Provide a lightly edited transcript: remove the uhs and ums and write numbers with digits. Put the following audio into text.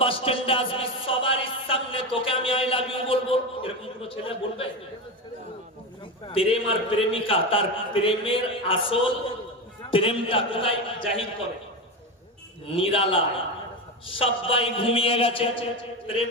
বাস স্ট্যান্ডে আসবি, সবারই সামনে তোকে আমি I love you বলবো, এরকম কোন ছেলে বলবে? প্রেম আর প্রেমিকা তার প্রেমের আসল প্রেমটা কোথায় জাহির করে? নিরালায়। সবাই ঘুমিয়ে গেছে, প্রেম।